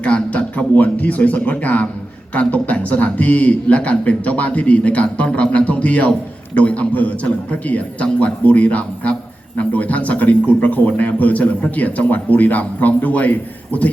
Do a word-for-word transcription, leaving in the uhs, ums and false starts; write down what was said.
การจัดขบวนที่สวยสดงดงาม การตกแต่งสถานที่และการเป็นเจ้าบ้านที่ดีในการต้อนรับนักท่องเที่ยว โดยอำเภอเฉลิมพระเกียรติจังหวัดบุรีรัมย์ครับนำโดยท่านสักกรินทร์คูณประโคนในอำเภอเฉลิมพระเกียรติจังหวัดบุรีรัมย์พร้อมด้วยอุทย